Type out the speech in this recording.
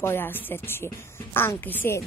Poi esserci, anche se.